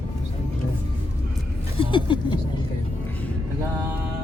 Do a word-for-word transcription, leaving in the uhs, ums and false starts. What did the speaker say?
Saan kayo? Ah, saan kayo? Taga.